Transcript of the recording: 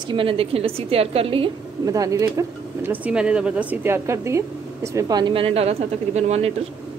इसकी मैंने देखें लस्सी तैयार कर ली है, मधानी लेकर लस्सी मैंने ज़बरदस्ती तैयार कर दी है। इसमें पानी मैंने डाला था तकरीबन 1 लीटर।